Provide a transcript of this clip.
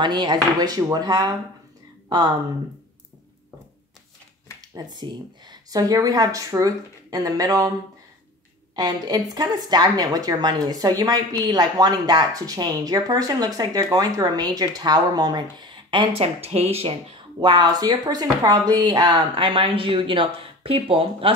Money as you wish you would have. Let's see. So here we have truth in the middle, and it's kind of stagnant with your money. So you might be like wanting that to change. Your person looks like they're going through a major tower moment and temptation. Wow. So your person probably, I mind you, you know, people,